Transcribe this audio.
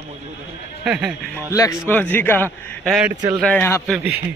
Lux Cozi का add चल रहा है यहाँ पे भी।